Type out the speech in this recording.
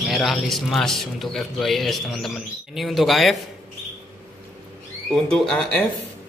Merah lismas untuk F2IS teman-teman. Ini untuk AF? Untuk AF.